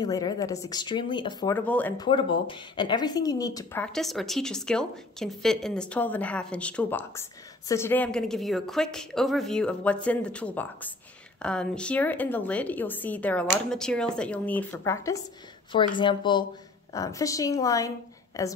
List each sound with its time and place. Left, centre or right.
0.0 s speech: centre
2.3 s speech: centre
15.7 s a woman's voice: left